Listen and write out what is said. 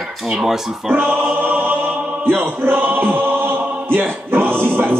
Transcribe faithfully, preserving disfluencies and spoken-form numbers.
Oh, Marcy Farms. Yo. Yeah, Marcy's back.